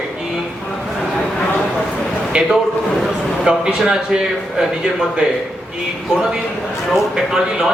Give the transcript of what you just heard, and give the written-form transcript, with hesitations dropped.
কি এত কম্পিটিশন আছে নিজের মধ্যে কি কোনোদিন লোক টেকনোলজি লঞ্চ।